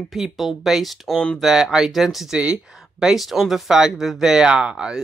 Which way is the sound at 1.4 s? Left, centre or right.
Centre.